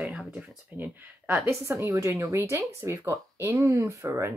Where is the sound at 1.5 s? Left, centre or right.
Right.